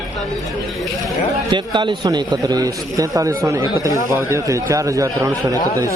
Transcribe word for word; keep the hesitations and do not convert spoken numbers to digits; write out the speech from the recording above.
તેતાલીસો ને એકત્રીસ, તેતાલીસો ને એકત્રીસ ભાવ થયો છે, ચાર હજાર ત્રણસો ને એકત્રીસ.